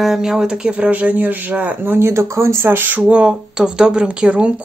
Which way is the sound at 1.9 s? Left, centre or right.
Right.